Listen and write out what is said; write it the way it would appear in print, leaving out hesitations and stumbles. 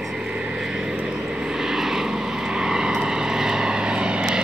(no speech)